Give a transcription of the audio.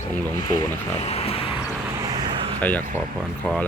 องค์หลวงปู่นะครับ ใครอยากขอพรขออะไร